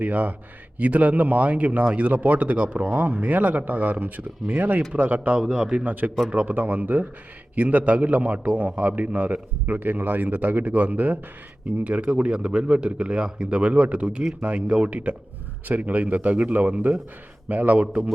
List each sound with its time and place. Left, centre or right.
0.0 s a man's voice: right
11.8 s a man's voice: right